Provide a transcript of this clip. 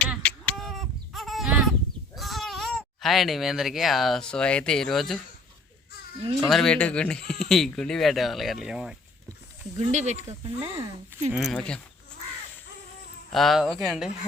Hi అండి మీ అందరికీ. So అయితే ఈరోజు తొందర పెట్టు గుండి గుండి పెట్టాలి అట్లా ఏమో. గుండి పెట్టుకోకుండా. ఓకే. ఓకే అండి.